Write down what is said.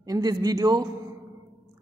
In this video,